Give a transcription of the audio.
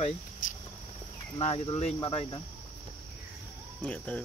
ណាយកទៅលេងបាត់ហើយហ្នឹង។ ងាកទៅ។